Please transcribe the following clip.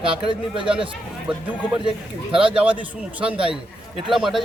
કાંકરેજની પ્રજાને બધું ખબર છે કે થરાદ જવાથી શું નુકસાન થાય છે, એટલા માટે.